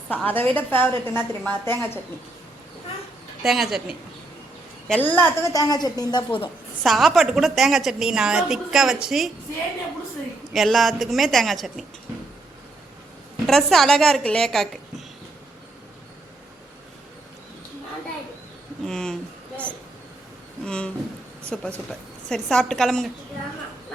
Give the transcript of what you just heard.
அதை விட ஃபேவரட் என்ன தெரியுமா? தேங்காய் சட்னி. தேங்காய் சட்னி எல்லாத்துக்கும் தேங்காய் சட்னி இருந்தால் போதும். சாப்பாட்டு கூட தேங்காய் சட்னி நான் திக்காக வச்சு எல்லாத்துக்குமே தேங்காய் சட்னி. ட்ரெஸ் அழகாக இருக்குது லேக்காக்கு. ம் ம் சூப்பர் சூப்பர். சரி, சாப்பிட்டு கிளம்புங்க.